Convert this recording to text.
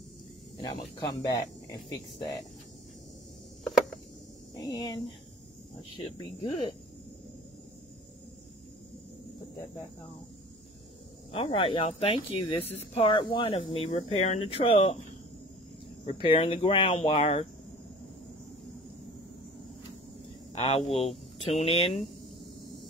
And I'm going to come back and fix that. And I should be good. Put that back on. All right, y'all. Thank you. This is part one of me repairing the truck, repairing the ground wire. I will tune in.